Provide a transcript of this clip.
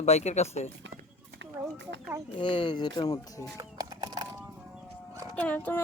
বাইকের কাছে, এই যেটার মধ্যে। কেন তুমি?